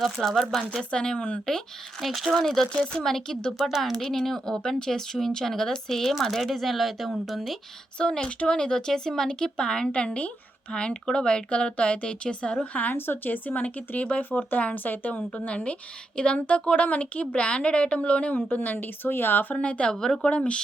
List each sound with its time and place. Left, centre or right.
0.0 s speech: centre
0.9 s a woman's voice: left
2.0 s speech: centre
7.9 s speech: centre
10.1 s a woman's voice: left
10.7 s a woman's voice: centre
12.7 s speech: left
13.0 s a woman's voice: left
18.5 s speech: left
19.5 s a woman's voice: left
19.9 s speech: centre
20.3 s a woman's voice: left